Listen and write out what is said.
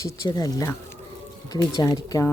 പ്രതീക്ഷിച്ചതല്ല, എനിക്ക് വിചാരിക്കാ.